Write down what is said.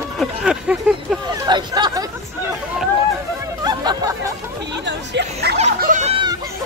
My gosh.